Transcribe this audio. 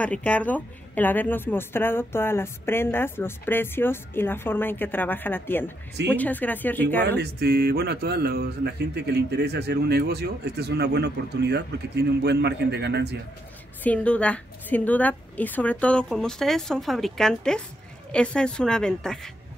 A Ricardo el habernos mostrado todas las prendas, los precios y la forma en que trabaja la tienda. Sí, muchas gracias, Ricardo. Igual, bueno, a toda la gente que le interesa hacer un negocio, esta es una buena oportunidad porque tiene un buen margen de ganancia. Sin duda, sin duda, y sobre todo como ustedes son fabricantes, esa es una ventaja.